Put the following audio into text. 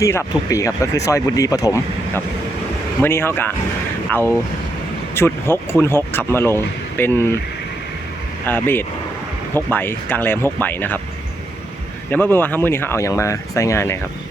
ที่รับทุกปีครับก็คือซอยบุตรดีปฐมครับ เมื่อนี้เขากะเอา ชุด6คูณ6ขับมาลงเป็น เบส6ใบกลางแรม6ใบนะครับ เดี๋ยวมาเบิ่งว่ามื้อนี้เขาเอาอย่างมาใส่งานนะครับ